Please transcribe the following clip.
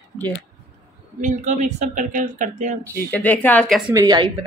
ये इनको मिक्सअप करके करते हैं। ठीक है, देखते हैं आज कैसी मेरी आई।